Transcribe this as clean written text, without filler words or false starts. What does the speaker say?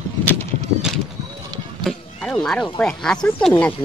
હારું મારું કોઈ હાસુ કેમ નથી?